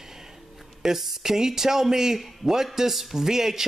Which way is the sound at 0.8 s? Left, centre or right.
Centre.